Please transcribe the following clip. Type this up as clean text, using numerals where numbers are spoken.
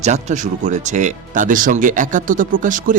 যাত্রা শুরু করেছে। তাদের সঙ্গে একাত্মতা প্রকাশ করে।